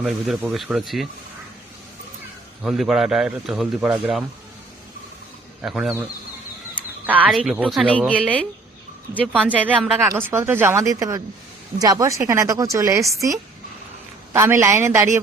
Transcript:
গ্রামের ভিতরে প্রবেশ করেছি। হলদিপাড়াটা, এটা হচ্ছে হলদিপাড়া গ্রাম। এখনই আমরা তার একটুখানি গেলেই যে পঞ্চায়েতে আমরা কাগজপত্র জমা দিতে যাব, সেখানে দেখো চলে এসেছি। তো আমি লাইনে দাঁড়িয়ে।